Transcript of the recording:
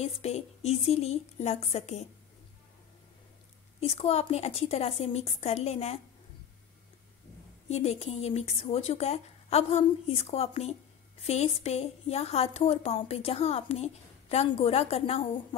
Face पे easily लग सके। इसको आपने अच्छी तरह से मिक्स कर लेना है। ये देखें, ये मिक्स हो चुका है। अब हम इसको अपने फेस पे या हाथों और पाँव पे जहां आपने रंग गोरा करना हो।